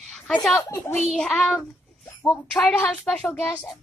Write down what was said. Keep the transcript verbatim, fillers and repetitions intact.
I thought we have, we'll try to have special guests.